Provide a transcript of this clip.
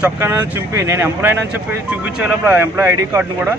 చొక్కాను చింపి నేను ఎంప్లాయ్ అని చెప్పి చూపించే లోపల ఎంప్లాయ్ ఐడి కార్డును కూడా.